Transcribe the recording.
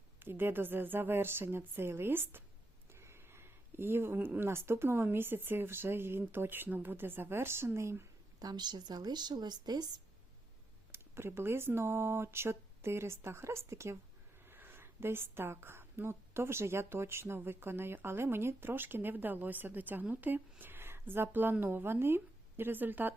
Йде до завершення цей лист. І в наступному місяці вже він точно буде завершений. Там ще залишилось десь приблизно 400 хрестиків. Десь так. Ну, то вже я точно виконаю, але мені трошки не вдалося дотягнути запланований результат.